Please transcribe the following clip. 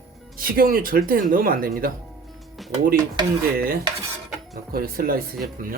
식용유 절대 넣으면 안 됩니다. 오리 훈제 넣고 슬라이스 제품요.